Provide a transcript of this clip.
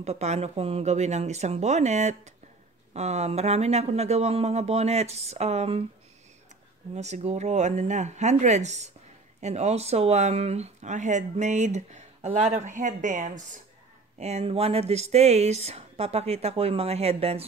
Paano kong gawin ang isang bonnet. Marami na akong nagawang mga bonnets. Mga siguro, ano na, hundreds. And also, I had made a lot of headbands. And one of these days, papakita ko yung mga headbands.